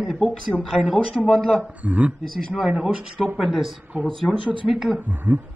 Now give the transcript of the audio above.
Epoxy und kein Rostumwandler. Das ist nur ein roststoppendes Korrosionsschutzmittel.